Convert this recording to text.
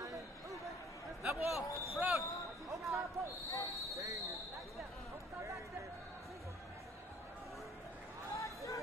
That wall, frog.